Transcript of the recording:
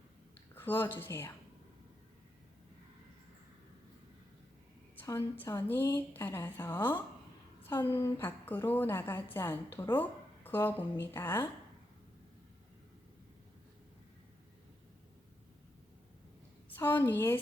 그어주세요. 천천히 따라서 선 밖으로 나가지 않도록 그어봅니다. 선 위에